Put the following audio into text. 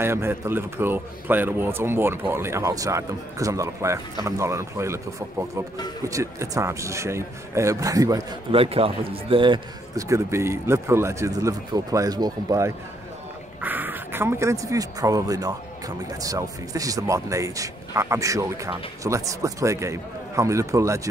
I am here at the Liverpool Player Awards, and more importantly, I'm outside them because I'm not a player and I'm not an employee of Liverpool Football Club, which at times is a shame. But anyway, the red carpet is there. There's going to be Liverpool legends and Liverpool players walking by. Can we get interviews? Probably not. Can we get selfies? This is the modern age. I'm sure we can. So let's play a game. How many Liverpool legends